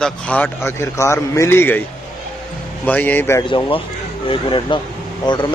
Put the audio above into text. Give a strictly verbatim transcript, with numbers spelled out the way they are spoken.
खाट आखिरकार मिल ही गई भाई, यहीं बैठ जाऊंगा एक मिनट ना। ऑर्डर में।